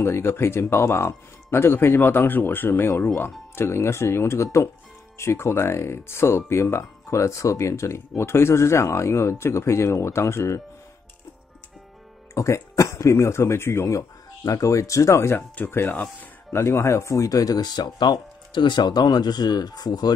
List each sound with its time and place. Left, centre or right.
0.0 s speech: left
12.4 s speech: left
16.4 s speech: left